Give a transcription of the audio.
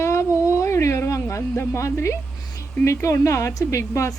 போய் இப்படி வருவாங்க. அந்த மாதிரி இன்றைக்கி ஒன்று ஆச்சு பிக் பாஸ்.